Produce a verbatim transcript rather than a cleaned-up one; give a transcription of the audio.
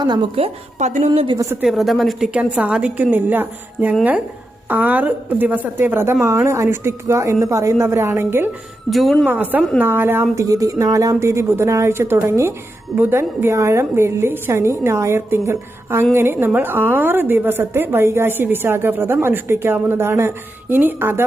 നമുക്ക് പതിനൊന്ന് ദിവസത്തെ വ്രതം അനുഷ്ഠിക്കാൻ സാധിക്കുന്നില്ല, ഞങ്ങൾ ആറ് ദിവസത്തെ വ്രതമാണ് അനുഷ്ഠിക്കുക എന്ന് പറയുന്നവരാണെങ്കിൽ ജൂൺ മാസം നാലാം തീയതി നാലാം തീയതി ബുധനാഴ്ച തുടങ്ങി ബുധൻ, വ്യാഴം, വെള്ളി, ശനി, ഞായർ, തിങ്കൾ, അങ്ങനെ നമ്മൾ ആറ് ദിവസത്തെ വൈകാശി വിശാഖ വ്രതം അനുഷ്ഠിക്കാവുന്നതാണ്. ഇനി അഥവാ